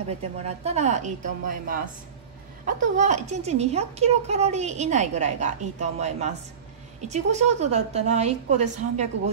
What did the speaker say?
食べてもらったらいいと思います。あとは1日200キロカロリー以内ぐらいがいいと思います。いちごショートだったら1個で350